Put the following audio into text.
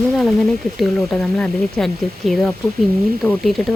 തളന്നനെ കിട്ടിയുള്ളൂ കേട്ടോ. നമ്മൾ അത് വെച്ച് അഡ്ജസ്റ്റ് ചെയ്തു. അപ്പോൾ പിന്നെയും തോട്ടിയിട്ടിട്ട്.